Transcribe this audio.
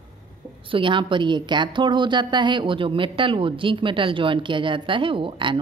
सो यहाँ पर ये कैथोड हो जाता है, वो जो मेटल, वो zinc metal join किया जाता है वो एनोड।